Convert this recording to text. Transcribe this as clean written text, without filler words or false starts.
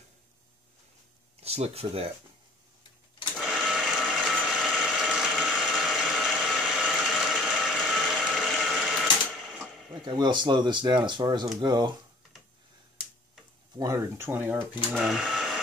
Slick for that. I think I will slow this down as far as it'll go. 420 RPM.